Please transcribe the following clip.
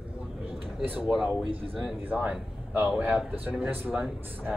This is what we design. We have the 30 meters length.